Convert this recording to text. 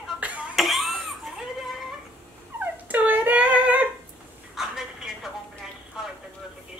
Twitter. I'm like scared to open it. I just saw like the notification.